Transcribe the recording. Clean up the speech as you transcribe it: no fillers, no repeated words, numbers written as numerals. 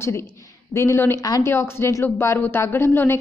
మంచిది. దీనిలోని యాంటీ ఆక్సిడెంట్లు బరువు తగ్గడంలోనే.